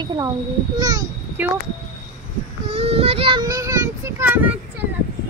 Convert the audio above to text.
खिलाऊंगी। नहीं। क्यों? मुझे अपने हैंड से खाना अच्छा लगता।